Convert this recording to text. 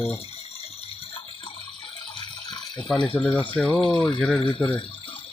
পানি চলে যাচ্ছে ওই ঘেরের ভিতরে।